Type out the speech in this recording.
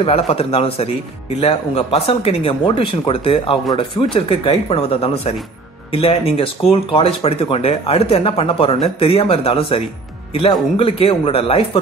வேலை பார்த்துருந்தாலும் சரி, இல்ல உங்க பசங்களுக்கு நீங்க மோட்டிவேஷன் கொடுத்து அவங்களோட ஃபியூச்சருக்கு கைட் பண்ணுவதா இருந்தாலும் சரி, இல்ல நீங்க ஸ்கூல் காலேஜ் படித்துக்கொண்டு அடுத்து என்ன பண்ண போறோம்னு தெரியாம இருந்தாலும் சரி, இல்ல உங்களுக்கே உங்களோட லைஃப்.